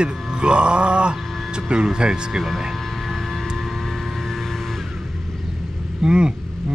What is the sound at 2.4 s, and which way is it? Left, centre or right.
Vehicle, centre.